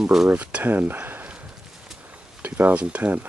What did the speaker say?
Of 10, 2010.